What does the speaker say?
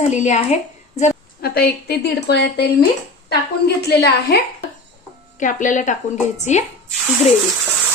झालेली आहे. जर आता 1 ते 1.5 पळ्या तेल मी टाकून घेतलेलं आहे की आपल्याला टाकून घ्यायची आहे ग्रेव्ही.